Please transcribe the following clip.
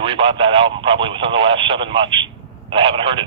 Rebought that album probably within the last 7 months, and I haven't heard it.